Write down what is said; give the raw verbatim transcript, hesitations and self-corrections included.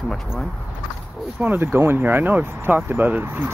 Too much wine. Always wanted to go in here. I know I've talked about it a few